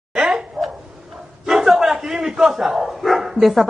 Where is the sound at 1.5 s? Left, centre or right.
Centre.